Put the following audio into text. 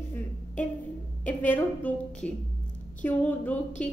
E ver o duque, que o duque.